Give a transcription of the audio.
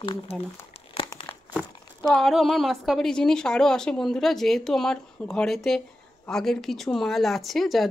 তিনখানা। তো আরও আমার মাসকাবারি জিনিস আরও আসে বন্ধুরা, যেহেতু আমার ঘরেতে আগের কিছু মাল আছে, যার